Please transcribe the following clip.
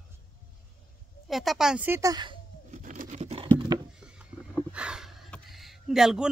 Esta pancita de alguna.